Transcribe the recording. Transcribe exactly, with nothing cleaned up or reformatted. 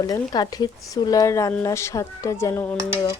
বলেন, কাঠের চুলার রান্নার স্বাদটা যেন অন্যরকম।